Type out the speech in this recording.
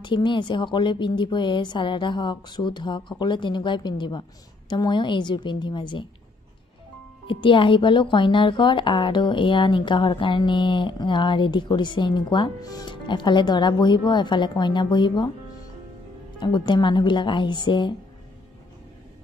থিমেই আছে, সকলোৱে পিন্ধিবই, চাৰাৰা হওক, চুট হওক, সকলোৱে তেনেকুৱাই পিন্ধিব। তো ময়ো এইযোৰ পিন্ধিম আজি। এতিয়া আহি পালোঁ কইনাৰ ঘৰ আৰু এয়া নিকাহৰ কাৰণে ৰেডি কৰিছে এনেকুৱা। এফালে দৰা বহিব, এফালে কইনা বহিব। গোটেই মানুহবিলাক আহিছে।